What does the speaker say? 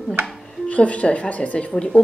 Schriftsteller, ich weiß jetzt nicht, wo die